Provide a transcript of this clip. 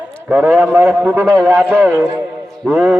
करे अमर स्थिति में यहाँ पे ये।